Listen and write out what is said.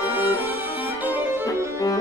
(no speech)